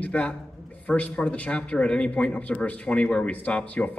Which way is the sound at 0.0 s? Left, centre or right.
Left.